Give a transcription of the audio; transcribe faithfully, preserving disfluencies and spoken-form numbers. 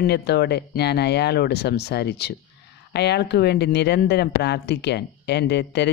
കാരുണ്യത്തോടെ ഞാൻ അയാളോട് സംസാരിച്ചു. അയാൾക്ക് വേണ്ടി നിരന്തരം പ്രാർത്ഥിക്കാൻ എൻ്റെ.